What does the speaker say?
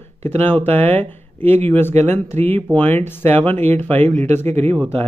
कितना होता है, एक US gallon 3.785 litres के करीब होता है।